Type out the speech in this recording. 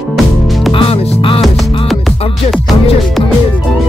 Honest, honest, honest. I'm just creative.